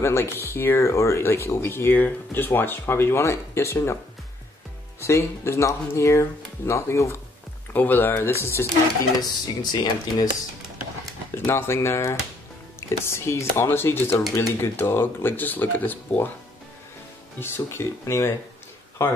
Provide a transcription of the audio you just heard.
Went like here or like over here. Just watch. Harvey, you want it? Yes or no? See? There's nothing here. Nothing over there. This is just emptiness. You can see emptiness. There's nothing there. He's honestly just a really good dog. Like, just look at this boy. He's so cute. Anyway, Harvey.